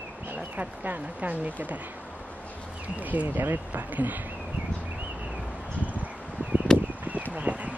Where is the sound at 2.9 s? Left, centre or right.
Right.